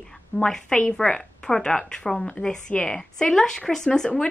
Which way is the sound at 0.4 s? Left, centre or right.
Centre.